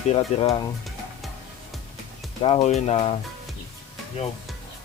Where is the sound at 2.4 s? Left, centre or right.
Left.